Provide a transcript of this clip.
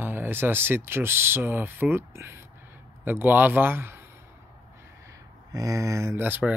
It's a citrus fruit, the guava, and that's where